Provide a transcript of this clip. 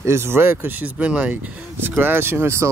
It's red because she's been like scratching herself.